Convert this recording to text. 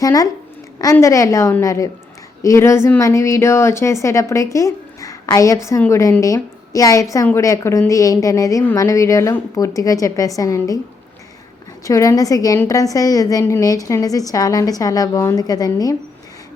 Channel. అందరూ ఎలా ఉన్నారు? ఈరోజు మన వీడియో వచ్చేసేటప్పటికి అయ్యప్ప స్వామి గుడి అండి. ఈ అయ్యప్ప స్వామి గుడి ఎక్కడుంది ఏంటి అనేది మన వీడియోలో పూర్తిగా చెప్పేస్తానండి. చూడండి, అసలు ఎంట్రన్స్ ఇదండి, నేచర్ అనేది చాలా అంటే చాలా బాగుంది కదండి.